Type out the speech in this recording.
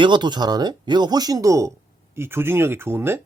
얘가 더 잘하네? 얘가 훨씬 더 이 조직력이 좋은데?